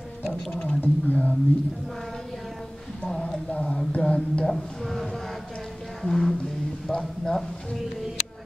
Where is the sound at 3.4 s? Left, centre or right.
Left.